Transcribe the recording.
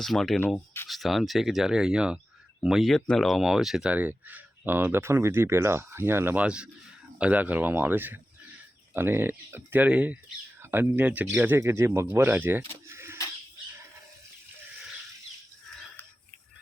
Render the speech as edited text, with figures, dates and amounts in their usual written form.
માટેનું સ્થાન છે કે જ્યારે અહીંયા મૈયતને લાવવામાં આવે છે ત્યારે દફન વિધિ પહેલાં અહીંયા નમાઝ અદા કરવામાં આવે છે. અને અત્યારે અન્ય જગ્યા છે કે જે મકબરા છે.